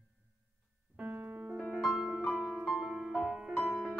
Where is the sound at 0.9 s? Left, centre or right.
Right.